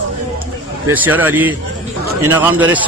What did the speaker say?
بسیار عالی. این آقا هم داره.